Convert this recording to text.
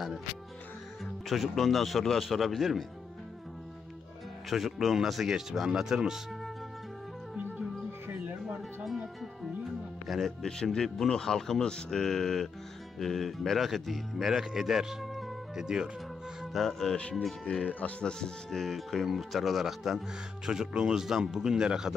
Yani çocukluğundan sorular sorabilir miyim? Çocukluğun nasıl geçti bir anlatır mısın? Bildiğim bir şeyler varsa anlatır. Niye anlatır? Yani şimdi bunu halkımız merak ediyor. Da şimdi aslında siz köyün muhtarı olaraktan çocukluğunuzdan bugünlere kadar.